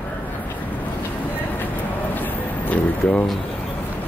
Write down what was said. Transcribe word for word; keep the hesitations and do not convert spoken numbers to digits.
Here we go.